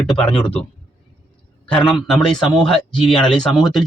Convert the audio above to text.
പറഞ്ഞു കൊടുത്തു. കാരണം നമ്മൾ ഈ സമൂഹ ജീവിയാണല്ലോ, ഈ സമൂഹത്തിൽ.